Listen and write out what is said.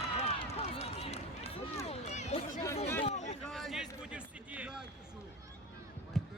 Здесь будешь сидеть.